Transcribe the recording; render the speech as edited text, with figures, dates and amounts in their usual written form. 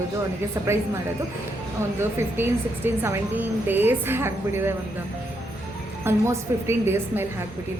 ಅವನಿಗೆ ಸರ್ಪ್ರೈಸ್ ಮಾಡೋದು. ಒಂದು 15, 16, 17 ಡೇಸ್ ಆಗಿಬಿಟ್ಟಿದೆ. ಒಂದು ಆಲ್ಮೋಸ್ಟ್ 15 ಡೇಸ್ ಮೇಲೆ ಆಗಿಬಿಟ್ಟಿದೆ.